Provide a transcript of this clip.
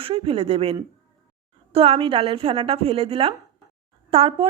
ফেলে দেবেন। তো আমি ডালের ফেনাটা ফেলে দিলাম। তারপর।